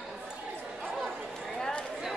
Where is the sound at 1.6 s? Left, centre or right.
Centre.